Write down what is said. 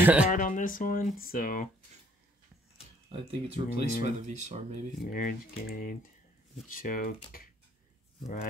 Card on this one, so I think it's replaced by the V-Star, maybe. Marriage Gate, Choke,